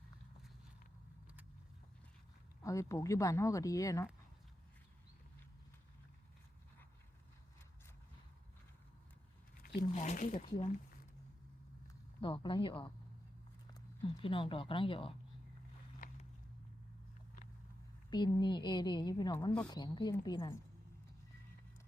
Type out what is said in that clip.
เอาไปปลูกอยู่บ้านเฮาก็ดีอะเนาะ กลิ่นหอมคือกระเทียม ดอกกำลังจะออก พี่น้อง ดอกกำลังจะออก ปีนี้เอเล่อยู่พี่น้อง มันบ่แข็งคือจั่งปีนั้น